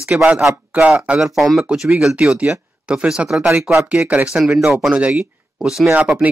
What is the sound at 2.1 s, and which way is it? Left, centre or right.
Speech, centre.